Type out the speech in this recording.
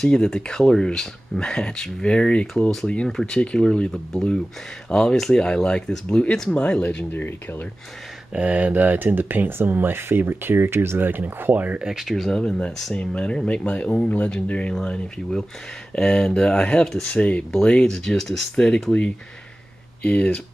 See that the colors match very closely, in particularly the blue. Obviously, I like this blue. It's my legendary color, and I tend to paint some of my favorite characters that I can acquire extras of in that same manner, make my own legendary line, if you will. And I have to say, Blades just aesthetically is